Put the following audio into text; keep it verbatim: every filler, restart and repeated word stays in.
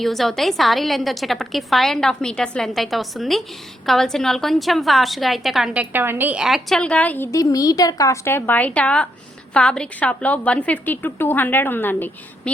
Use అవుతాయి. Sorry length వచ్చేటప్పటికి five and half meters length అయితే వస్తుంది. కావాల్సిన వాళ్ళు కొంచెం ఫాస్ట్గా అయితే కాంటాక్ట్ అవ్వండి. యాక్చువల్గా ఇది మీటర్ కాస్టే బయట ఫ్యాబ్రిక్ షాప్లో one fifty to two hundred ఉందండి.